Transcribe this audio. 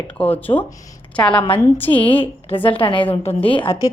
పెట్టుకోవచ్చు. చాలా మంచి రిజల్ట్ అనేది ఉంటుంది. అతి.